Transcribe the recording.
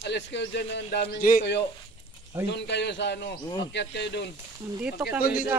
Alis kayo dyan, ang daming tuyo. Doon kayo sa ano, akyat kayo doon. Nandito kami sa